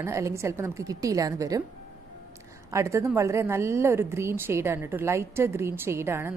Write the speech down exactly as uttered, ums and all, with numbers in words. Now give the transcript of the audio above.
അല്ലെങ്കിൽ ചിലപ്പോൾ നമുക്ക് കിട്ടിയില്ല എന്ന് വരും. അടുത്തതും വളരെ നല്ലൊരു ഗ്രീൻ ഷെയ്ഡാണ് കേട്ടോ, ലൈറ്റ് ഗ്രീൻ ഷെയ്ഡാണ്.